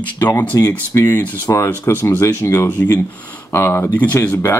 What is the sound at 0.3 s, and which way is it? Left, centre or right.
Speech, left.